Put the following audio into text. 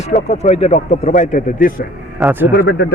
লক্ষ শহীদের রক্ত প্রবাহিত হতে দিচ্ছে। আচ্ছা। উপরে।